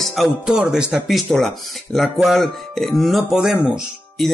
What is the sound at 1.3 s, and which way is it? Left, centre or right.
Speech, centre.